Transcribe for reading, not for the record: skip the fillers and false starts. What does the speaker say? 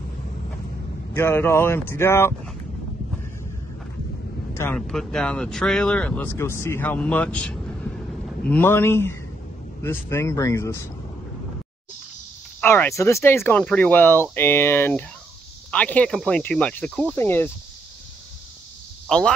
Got it all emptied out. Time to put down the trailer and let's go see how much money this thing brings us. All right, so this day's gone pretty well and I can't complain too much. The cool thing is a lot